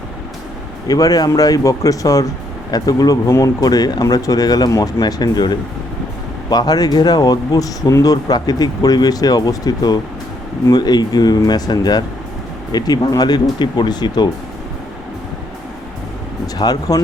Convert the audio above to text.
এবারে আমরা এই বক্রেশ্বর এতগুলো ভ্রমণ করে আমরা চলে গেলাম ম্যাসেঞ্জারে। পাহাড়ে ঘেরা অদ্ভুত সুন্দর প্রাকৃতিক পরিবেশে অবস্থিত এই ম্যাসেঞ্জার, এটি বাঙালির অতি পরিচিত। ঝাড়খণ্ড।